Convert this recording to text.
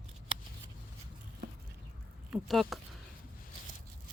Отак.